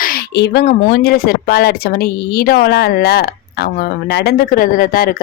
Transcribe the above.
இவங்க மூஞ்சில செருப்பால் அடித்த மாதிரி ஹீரோலாம் இல்லை, அவங்க நடந்துக்கிறதுல தான் இருக்குது.